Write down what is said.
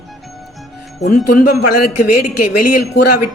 உன் துன்பம் பலருக்கு வேடிக்கை, வெளியில் கூறாவிட்டால்.